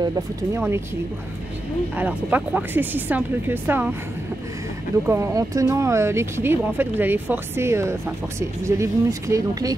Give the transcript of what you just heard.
Faut tenir en équilibre. Alors, faut pas croire que c'est si simple que ça, hein. Donc en tenant l'équilibre, en fait, vous allez forcer, enfin forcer, vous allez vous muscler. Donc les